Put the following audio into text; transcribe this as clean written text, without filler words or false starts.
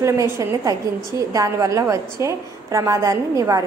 ఇన్ఫ్లమేషన్ని తగ్గించి దానివల్ల వచ్చే ప్రమాదాన్ని నివారిస్తుంది.